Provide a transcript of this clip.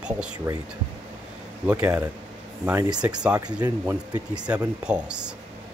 Pulse rate. Look at it. 96 oxygen, 157 pulse.